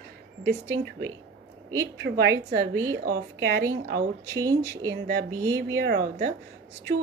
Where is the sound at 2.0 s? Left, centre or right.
Right.